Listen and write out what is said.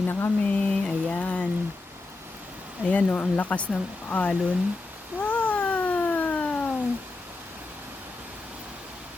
Na kami. Ayan. Ayan o, ang lakas ng alon. Wow!